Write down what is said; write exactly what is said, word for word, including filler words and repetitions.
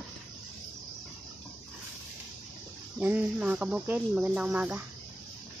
Yan mga kabukid, magandang umaga.